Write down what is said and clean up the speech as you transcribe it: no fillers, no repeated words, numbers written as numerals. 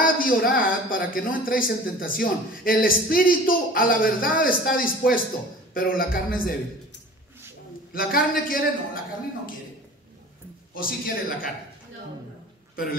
Y orad para que no entréis en tentación. El espíritu a la verdad está dispuesto, pero la carne es débil. ¿La carne quiere? No, la carne no quiere. ¿O sí quiere la carne? No. Pero el